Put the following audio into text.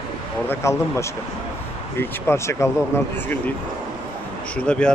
Orada kaldım başka. Bir iki parça kaldı, onlar düzgün değil. Şurada bir